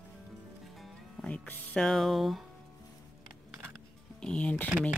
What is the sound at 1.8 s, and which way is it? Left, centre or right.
Speech, centre.